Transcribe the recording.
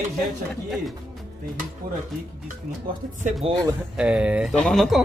Tem gente por aqui que diz que não gosta de cebola. É. Então nós não